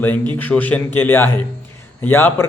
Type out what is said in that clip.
लैंगिक शोषण केले आहे. या.